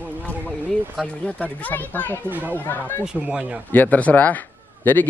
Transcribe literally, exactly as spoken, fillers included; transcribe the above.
Rumah ini kayunya tadi bisa dipakai tuh udah udah rapuh semuanya. Ya terserah. Jadi.